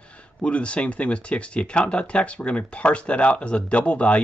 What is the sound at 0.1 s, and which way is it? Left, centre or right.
Speech, left.